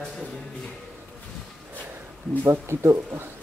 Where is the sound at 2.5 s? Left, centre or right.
Right.